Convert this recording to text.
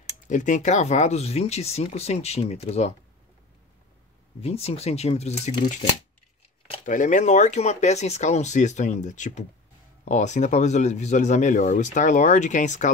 Ele tem cravados 25 centímetros, ó. 25 centímetros esse Groot tem. Então ele é menor que uma peça em escala 1/6 ainda. Tipo, ó, assim dá pra visualizar melhor. O Star-Lord, que é em escala